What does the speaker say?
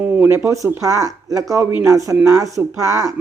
ในภพสุภะแล้วก็วินาศนะสุภะ